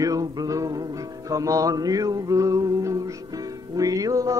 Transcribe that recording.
You Blues, come on, you Blues, we love.